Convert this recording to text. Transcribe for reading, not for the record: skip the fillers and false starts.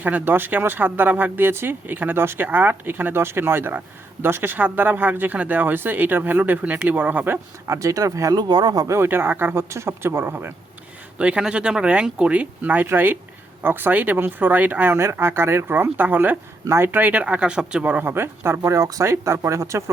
এখানে 10কে আমরা 7 দ্বারা ভাগ দিয়েছি, এখানে 10কে 8, এখানে 10কে 9 দ্বারা। 10কে 7 দ্বারা ভাগ যেখানে দেওয়া হয়েছে এইটার ভ্যালু ডেফিনেটলি বড় হবে, আর যেটার ভ্যালু বড় হবে ওইটার আকার হচ্ছে সবচেয়ে বড় হবে। তো এখানে যদি আমরা র্যাঙ্ক করি নাইট্রাইট, অক্সাইড এবং ফ্লোরাইড আয়নের আকারের ক্রম, তাহলে নাইট্রাইটের আকার সবচেয়ে বড় হবে, তারপরে অক্সাইড, তারপরে হচ্ছে।